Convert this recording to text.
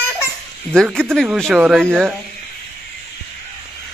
देखो कितनी खुश हो रही है।